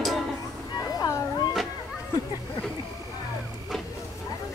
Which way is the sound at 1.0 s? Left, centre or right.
Left.